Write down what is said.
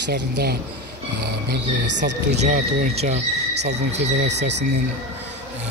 Шаарында баягы салттуу жааты боюнча салттын федерациясынын.